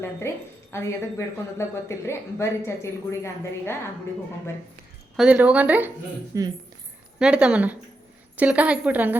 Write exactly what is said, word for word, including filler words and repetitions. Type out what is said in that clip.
ಅಂತ್ರಿ. ಅದು ಎದಕ್ಕೆ ಬೇಡ್ಕೊಂಡದ್ಲ ಗೊತ್ತಿಲ್ರಿ. ಬರ್ರಿ ಚಾಚಿ, ಇಲ್ಲಿ ಗುಡಿಗೆ ಅಂದರ ಈಗ ಆ ಗುಡಿಗೆ ಹೋಗೊಂಬರ್ರಿ. ಹೌದಿಲ್ರಿ? ಹೋಗನ್ರಿ. ಹ್ಞೂ, ನಡಿತಮ್ಮನ. ಚಿಲ್ಕ ಹಾಕ್ಬಿಟ್ರಿ ಹಂಗ.